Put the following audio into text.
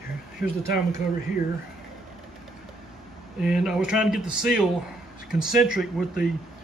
Here's the timing cover here. And I was trying to get the seal concentric with the